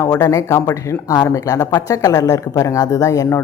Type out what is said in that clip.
உடனே காம்படிஷன் ஆரம்பிக்கலாம். அந்த பச்சை கலரில் இருக்குது பாருங்கள், அதுதான் என்னோட.